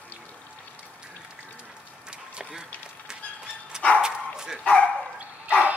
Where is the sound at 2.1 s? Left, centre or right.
Centre.